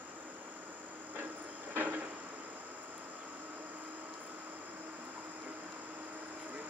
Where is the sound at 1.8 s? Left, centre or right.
Right.